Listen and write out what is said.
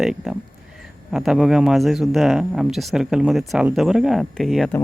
एकदम. आता बघा, माझंसुद्धा आमच्या सर्कलमध्ये चालतं बरं का, तेही आता.